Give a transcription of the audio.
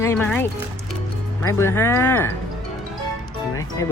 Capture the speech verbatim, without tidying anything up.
ไงไม้ ไม้เบอร์ห้า เห็นไหมให้